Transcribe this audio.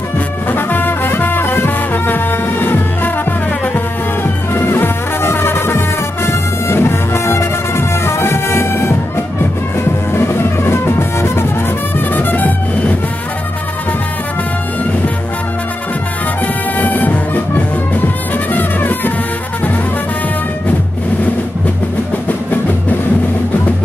(no speech)